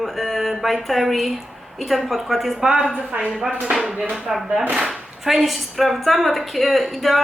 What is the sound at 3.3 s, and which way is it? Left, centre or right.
A woman's voice, centre.